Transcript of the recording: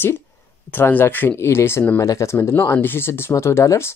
ሲል transaction E ላይ ስንመለከት ምንድን ነው? 1600 ዳለርስ።